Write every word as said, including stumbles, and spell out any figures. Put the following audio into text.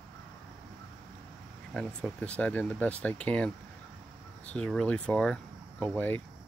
Trying to focus that in the best I can. This is really far away.